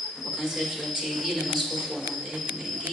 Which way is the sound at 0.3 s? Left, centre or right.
Centre.